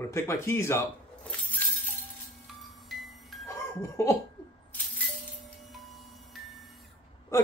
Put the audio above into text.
I'm gonna pick my keys up. Look